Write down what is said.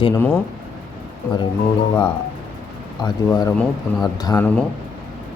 దినము మరి మూడవ ఆదివారము పునరుత్థానము.